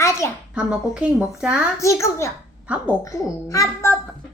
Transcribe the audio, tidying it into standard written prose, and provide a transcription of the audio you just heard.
아니야. 밥 먹고 케이크 먹자. 지금요. 밥 먹고. 한 번.